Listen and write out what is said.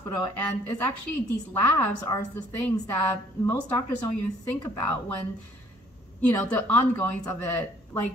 And it's actually these labs are the things that most doctors don't even think about when, you know, the ongoings of it. Like